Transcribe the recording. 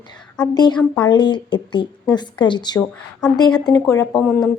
അദ്ദേഹം പള്ളിയിൽ എത്തി നിസ്കരിച്ചു. അദ്ദേഹത്തിന് കുഴപ്പമൊന്നും.